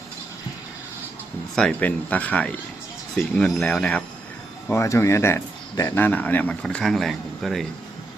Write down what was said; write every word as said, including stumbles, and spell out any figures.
ผมใส่เป็นตาข่ายสีเงินแล้วนะครับ เพราะว่าช่วงนี้แดดแดดหน้าหนาวเนี่ยมันค่อนข้างแรงผมก็เลย